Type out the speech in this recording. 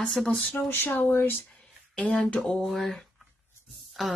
Possible snow showers and or